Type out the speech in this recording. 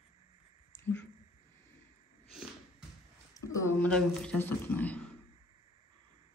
Dur. Mă dau în partea asta, tu.